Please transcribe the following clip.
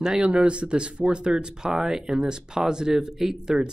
Now you'll notice that this 4/3 pi and this positive 8/3